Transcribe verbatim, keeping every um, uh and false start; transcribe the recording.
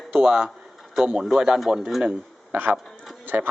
ตัวตัวหมุนด้วยด้านบนนิดนึงนะครับ ใช้